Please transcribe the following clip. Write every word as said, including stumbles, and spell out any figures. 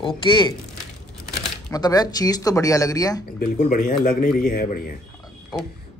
Okay, मतलब यार चीज़ तो बढ़िया लग रही है। बिल्कुल बढ़िया है, लग नहीं रही है, बढ़िया है। ओ।